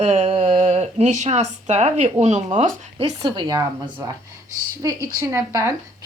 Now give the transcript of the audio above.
Nişasta ve unumuz ve sıvı yağımız var. Ve içine ben